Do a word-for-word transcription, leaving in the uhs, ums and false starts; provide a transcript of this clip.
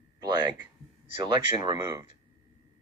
Blank. Selection removed.